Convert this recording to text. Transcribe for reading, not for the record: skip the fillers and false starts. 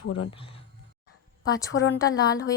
ফোড়ন। পাঁচফোড়নটা লাল হয়ে।